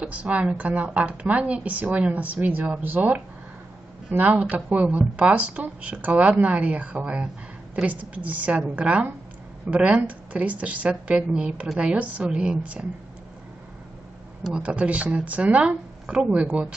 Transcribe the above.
С вами канал Art Money, и сегодня у нас видеообзор на вот такую вот пасту шоколадно-ореховая, 350 грамм, бренд 365 дней, продается в ленте. Вот, отличная цена, круглый год.